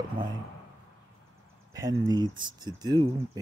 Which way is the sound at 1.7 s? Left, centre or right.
Centre.